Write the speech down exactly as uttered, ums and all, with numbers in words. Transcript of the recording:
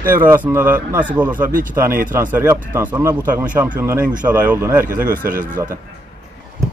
Devre arasında da nasip olursa bir iki tane iyi transfer yaptıktan sonra bu takımın şampiyonluğun en güçlü adayı olduğunu herkese göstereceğiz biz zaten.